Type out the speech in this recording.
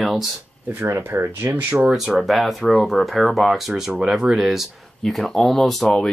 Else, if you're in a pair of gym shorts or a bathrobe or a pair of boxers or whatever it is, you can almost always